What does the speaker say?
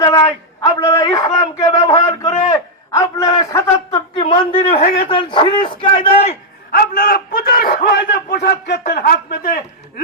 জানাই, আপনারা ইসলামকে ব্যবহার করে আপনারা 77টি মন্দির ভেঙেছেন সিরিজ কায়দায়। আপনারা পূজার সময় যে প্রসাদ খাচ্ছেন হাত পেতে।